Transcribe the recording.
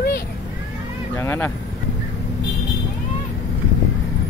Jangan ah.